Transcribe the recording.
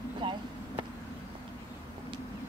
Okay.